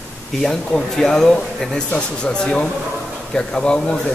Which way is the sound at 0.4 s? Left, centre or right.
Centre.